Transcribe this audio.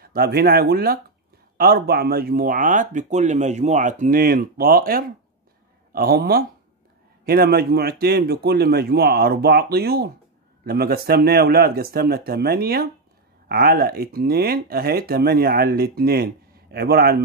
طب هنا هيقول لك 4 مجموعات بكل مجموعة 2 طائر أهما. هنا مجموعتين بكل مجموعة 4 طيور. لما قسمنا يا أولاد قسمنا 8 على 2 أهي، 8 على 2 عبارة عن.